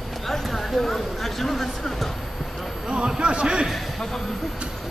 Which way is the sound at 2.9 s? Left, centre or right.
Right.